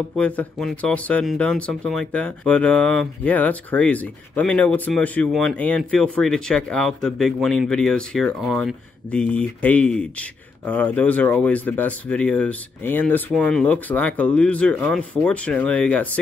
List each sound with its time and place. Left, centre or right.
0.1 s speech: centre